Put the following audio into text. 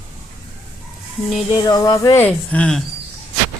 নেটের অভাবে।